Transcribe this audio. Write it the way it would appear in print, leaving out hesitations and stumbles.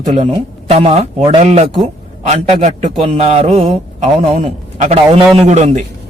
తమ ఒడళ్లకు అంటగట్టుకున్నారు. అవునవును, అక్కడ అవునవును కూడా ఉంది.